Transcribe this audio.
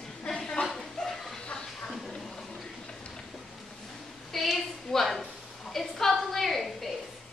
Phase 1. It's called the layering phase.